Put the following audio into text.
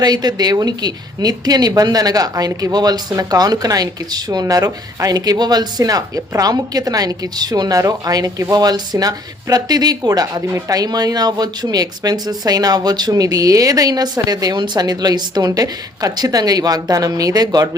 ఎవరైతే దేవునికి నిత్య నిబంధనగా ఆయనకి ఇవ్వవలసిన కానుకను ఆయనకి ఇచ్చి ఉన్నారో, ఆయనకి ఇవ్వవలసిన ప్రాముఖ్యతను ఆయనకి ఇచ్చి ఉన్నారో, ఆయనకి ఇవ్వవలసిన ప్రతిదీ కూడా, అది మీ టైం అయినా అవ్వచ్చు, మీ ఎక్స్పెన్సెస్ అయినా అవ్వచ్చు, మీది ఏదైనా సరే దేవుని సన్నిధిలో ఇస్తూ ఉంటే ఖచ్చితంగా ఈ వాగ్దానం మీదే. గాడ్.